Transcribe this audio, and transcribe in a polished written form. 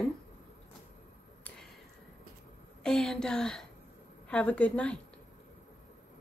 And have a good night.